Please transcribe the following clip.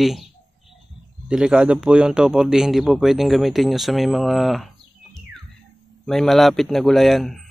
Delikado po yung 2,4-D, hindi po pwedeng gamitin yun sa may malapit na gulayan.